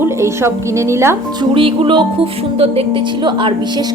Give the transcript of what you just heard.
এইসব কিনে নিলাম। চুড়িগুলো খুব সুন্দর দেখতে ছিল, আর বিশেষ